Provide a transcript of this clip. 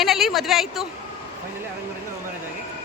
Finally ಮದುವೆ ಆಯಿತು. Finally arrange marriage, love marriage ಆಗಿ.